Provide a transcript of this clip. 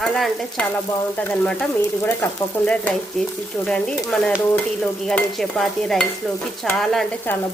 చాలా అంటే చాలా బాగుంటుంది అనమాట. మీరు కూడా తప్పకుండా ట్రై చేసి చూడండి. మన రోటీలోకి కానీ చపాతీ రైస్లోకి చాలా అంటే చాలా.